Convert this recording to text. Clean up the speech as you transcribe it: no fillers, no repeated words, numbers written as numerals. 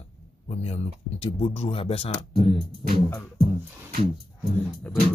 Wamia loop nti boduru ha bɛsan ɛbɛ.